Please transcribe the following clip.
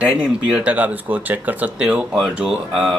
10 ampere तक आप इसको चेक कर सकते हो। और जो